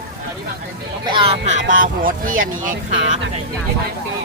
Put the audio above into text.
ไปอาหาบาร์โฮสที่อันนี้ไงคะ